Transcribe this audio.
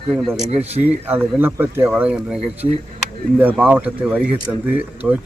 நிகழ்ச்சி, அந்த விண்ணப்பத்தை வழங்குகின்ற நிகழ்ச்சி இந்த மாவட்டத்தை வருகை தந்து துவக்கி.